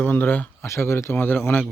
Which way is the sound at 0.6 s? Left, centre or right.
Left.